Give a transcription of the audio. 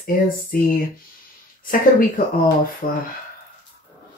Is the second week of